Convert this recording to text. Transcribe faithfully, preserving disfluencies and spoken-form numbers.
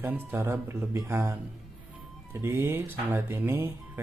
Secara berlebihan. Jadi sunlight ini.